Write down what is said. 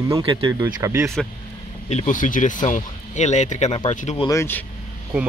Não quer ter dor de cabeça. Ele possui direção elétrica na parte do volante,